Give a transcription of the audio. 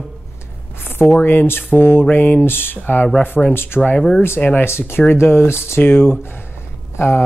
4-inch full range reference drivers, and I secured those to